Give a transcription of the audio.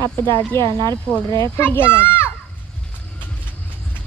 यहाँ पे दादी अनार फोड़ रहे हैं, फूट गया दादी।